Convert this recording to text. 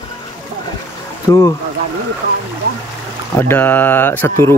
Tuh. Ada satu.